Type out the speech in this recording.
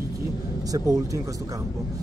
Sepolti in questo campo.